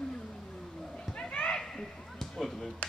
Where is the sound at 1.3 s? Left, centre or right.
Left.